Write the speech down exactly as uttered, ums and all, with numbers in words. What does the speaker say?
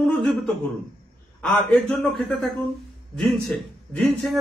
পুনরুজ্জীবিত করুন। আর এর জন্য খেতে থাকুন জিনসেং। জিনসেং।